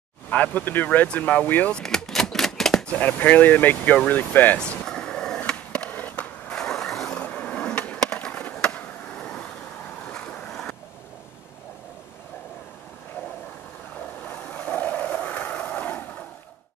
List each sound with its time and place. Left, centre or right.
0.3 s speech: left
1.8 s typewriter: centre
2.9 s speech: left
4.6 s a sound: centre
5.9 s a sound: left
6.5 s vehicle: centre
7.1 s skateboard: left
10.0 s vehicle: centre
10.5 s vehicle: centre
14.2 s vehicle: left